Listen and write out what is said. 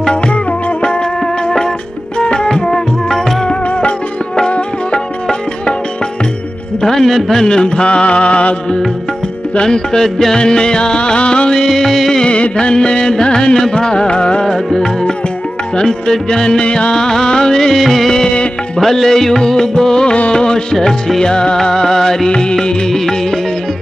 धन धन भाग संत जन आवे, धन धन भाग संत जन आवे, भले युगो शशियारी।